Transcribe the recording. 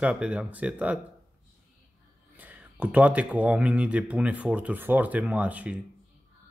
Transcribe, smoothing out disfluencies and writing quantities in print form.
Scape de anxietate. Cu toate că oamenii depun eforturi foarte mari și